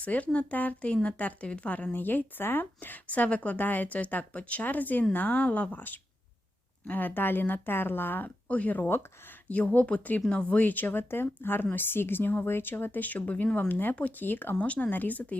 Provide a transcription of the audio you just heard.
Сир натертий, натерте відварене яйце. Все викладається ось так по черзі на лаваш. Далі натерла огірок, його потрібно вичавити, гарно сік з нього вичавити, щоб він вам не потік, а можна нарізати.